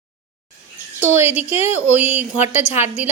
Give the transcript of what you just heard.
তো এদিকে ওই ঘরটা ঝাড় দিলাম।